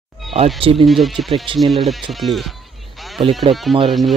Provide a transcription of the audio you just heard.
आजची बिनजोडची प्रेक्षणीय लढत सुटली. पलीकडं कुमार रणवीर.